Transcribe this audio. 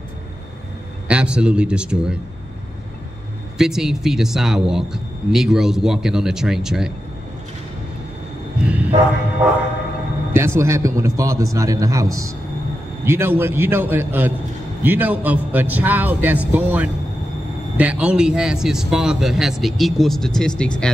Absolutely destroyed. 15 feet of sidewalk, Negroes walking on the train track. That's what happened when the father's not in the house. You know when you know a child that's born that only has his father has the equal statistics as